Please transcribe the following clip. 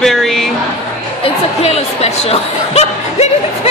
Very. It's a Kayla special.